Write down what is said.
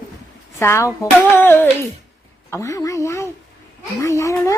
26 เอ้ย เอามา เอามายาย เอามายายเร็